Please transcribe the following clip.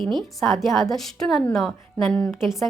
ಸಾಧ್ಯ ಆದಷ್ಟು ನಾನು ನನ್ನ ಕೆಲಸ.